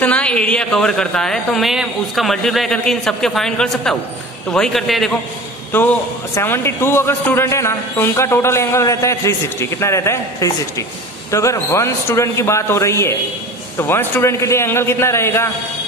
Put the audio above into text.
कितना area cover करता है, तो मैं उसका मल्टीप्लाई करके इन सबके फाइंड कर सकता हूँ। तो वही करते हैं। देखो तो 72 अगर स्टूडेंट है ना तो उनका टोटल एंगल रहता है 360। कितना रहता है? 360। तो अगर वन स्टूडेंट की बात हो रही है तो वन स्टूडेंट के लिए एंगल कितना रहेगा?